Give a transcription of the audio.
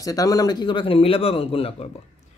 তার মানে আমরা কী করবো, এখানে মিলাবো এবং গুণনা করবো।